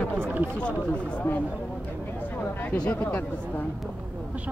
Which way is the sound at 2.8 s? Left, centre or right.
Centre.